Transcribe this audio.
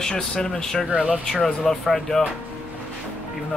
Cinnamon sugar. I love churros. I love fried dough. Even though